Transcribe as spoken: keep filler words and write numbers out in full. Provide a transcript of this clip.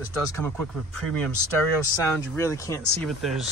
This does come equipped with premium stereo sound. You really can't see, but there's